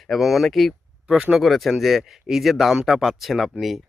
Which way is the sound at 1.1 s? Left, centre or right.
Centre.